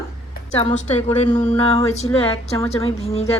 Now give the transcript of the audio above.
চামচটায় করে নুন নেওয়া হয়েছিল, 1 চামচ আমি ভিনিগার।